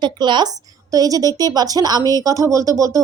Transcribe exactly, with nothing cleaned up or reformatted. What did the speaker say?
একটা ক্লাস। তো এই যে দেখতেই পাচ্ছেন, আমি এই কথা বলতে বলতে।